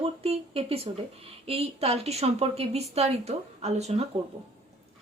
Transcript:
পরবর্তী এপিসোডে এই তালটি সম্পর্কে বিস্তারিত আলোচনা করব।